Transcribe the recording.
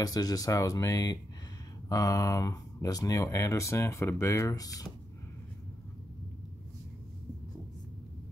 That's just how it's made. That's Neil Anderson for the Bears.